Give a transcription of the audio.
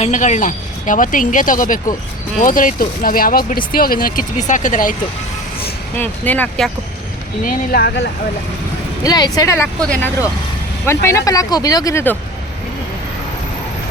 ಹಣ್ಣುಗಳನ್ನ ಯಾವತ್ತೂ ಹಿಂಗೆ ತಗೋಬೇಕು. ಹೋದ್ರಾಯ್ತು, ನಾವು ಯಾವಾಗ ಬಿಡಿಸ್ತೀವೋ ಅದನ್ನ ಕಿತ್ತು ಬಿಸಾಕಿದ್ರೆ ಆಯಿತು. ಹ್ಞೂ, ನೀನು ಹಾಕಿ ಹಾಕು. ಇನ್ನೇನಿಲ್ಲ, ಆಗಲ್ಲ ಅವೆಲ್ಲ. ಇಲ್ಲ, ಈ ಸೈಡಲ್ಲಿ ಹಾಕ್ಬೋದು ಏನಾದರೂ. ಒಂದು ಪೈನಾಪಲ್ ಹಾಕು, ಬಿದೋಗಿರೋದು.